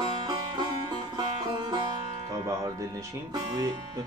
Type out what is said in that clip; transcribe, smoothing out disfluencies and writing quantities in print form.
تا بهار دلنشین روی نت.